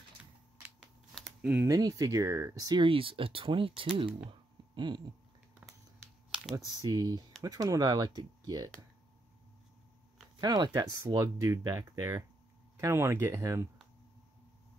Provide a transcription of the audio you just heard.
Minifigure Series 22. Let's see. Which one would I like to get? Kind of like that slug dude back there. Kind of want to get him.